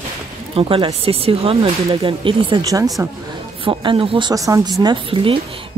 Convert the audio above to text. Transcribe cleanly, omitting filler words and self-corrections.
Donc voilà, ces sérums de la gamme Eliza Jones font 1,79 € les